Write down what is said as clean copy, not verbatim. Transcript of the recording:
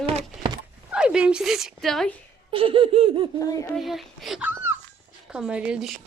Ver. Ay, benimki de çıktı ay. Ay ay ay. Kameraya düştü.